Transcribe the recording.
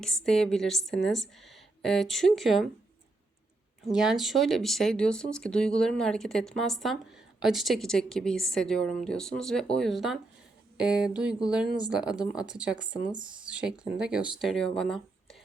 İsteyebilirsiniz. Çünkü yani şöyle bir şey diyorsunuz ki duygularımla hareket etmezsem acı çekecek gibi hissediyorum diyorsunuz ve o yüzden duygularınızla adım atacaksınız şeklinde gösteriyor bana.